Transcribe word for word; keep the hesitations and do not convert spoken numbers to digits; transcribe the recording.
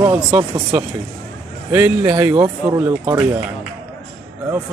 الصرف الصحي إيه اللي هيوفره للقرية يعني؟